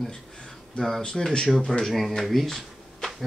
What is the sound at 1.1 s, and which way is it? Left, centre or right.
Speech, centre.